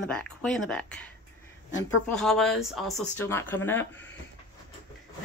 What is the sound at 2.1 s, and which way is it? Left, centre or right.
Speech, centre.